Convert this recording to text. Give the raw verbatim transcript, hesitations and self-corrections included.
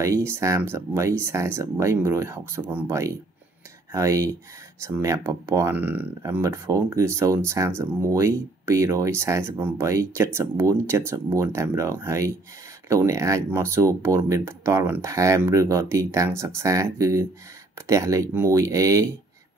សាមសិបបី សែសិបបី មួយរយហុកសិបប្រាំបី ហើយសម្រាប់ប្រព័ន្ធមិត្តហ្វូនគឺសូន្យសាមសិបមួយ ពីរសែសិបប្រាំបី ចិតសិបបួន ចិតសិបបួនតែម្ដង។ ហើយលោកអ្នកអាចមកសួរព័ត៌មានផ្ទាល់បន្ថែម ឬក៏ទីតាំងសិក្សាគឺផ្ទះលេខមួយ A។